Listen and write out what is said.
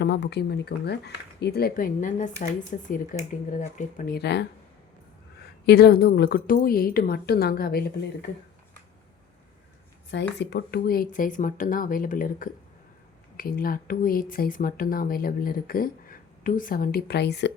Booking பண்ணிக்கோங்க. இதில் இப்போ என்னென்ன சைஸஸ் இருக்குது அப்படிங்கிறத அப்டேட் பண்ணிடுறேன். இதில் வந்து உங்களுக்கு 28 மட்டும் தாங்க அவைலபிள் இருக்குது. சைஸ் இப்போது 28 சைஸ் மட்டும்தான் அவைலபிள் இருக்குது. ஓகேங்களா? 28 சைஸ் மட்டும்தான் அவைலபிள் இருக்குது. 270 ப்ரைஸு.